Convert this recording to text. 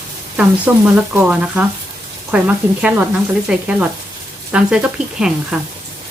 ตำส้มมะละกอนะคะ ข่อยมากินแครอทน้ำก็เลยใส่แครอทตำใส่ก็พริกแห้งค่ะ